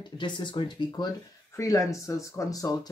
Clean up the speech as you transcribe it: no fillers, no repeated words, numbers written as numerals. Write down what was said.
This is going to be good. Freelancers, consultants.